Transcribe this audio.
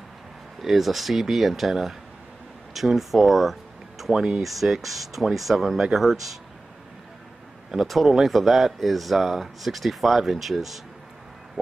Is a CB antenna tuned for 26, 27 megahertz, and the total length of that is 65 inches.